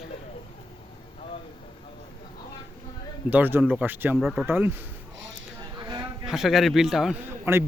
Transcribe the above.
10 জন লোক আসছি আমরা টোটাল। হাঁসের গাড়ির বিলটা অনেক।